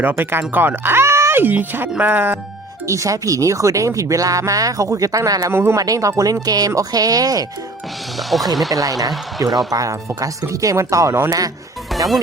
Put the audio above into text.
เราไปกันก่อนอ้ายแชทมา อีแชทผีนี่คือเด้งผิดเวลามากเขาคุยกันตั้งนานแล้วมึงเพิ่งมาเด้งตอนกูเล่นเกมโอเค โอเคไม่เป็นไรนะ เดี๋ยวเราไปโฟกัสกันที่เกมกันต่อเนาะนะแล้วพรุ่ง